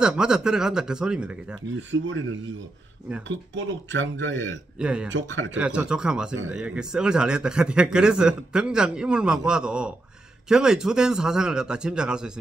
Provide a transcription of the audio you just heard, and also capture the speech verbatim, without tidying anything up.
맞아 들어간다 그 소리입니다, 그죠? 이 수보리는 이거 예. 극고독 장자의 예, 예. 조카네, 조카. 예, 저 조카 맞습니다. 예, 그 썩을 잘했다 같아요. 그래서 등장 인물만 봐도 경의 주된 사상을 갖다 짐작할 수 있습니다.